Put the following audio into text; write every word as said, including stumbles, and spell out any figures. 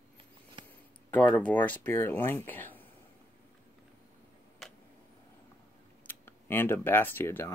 Gardevoir Spirit Link. And a Bastiodon.